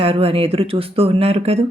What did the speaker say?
అని ఎదురు చూస్తూ ఉన్నారు కదూ.